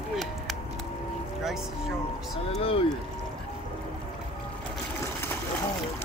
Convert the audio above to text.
Grace is yours. Hallelujah.